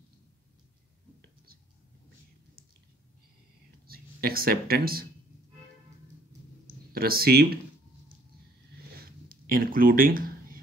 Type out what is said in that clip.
Acceptance received including।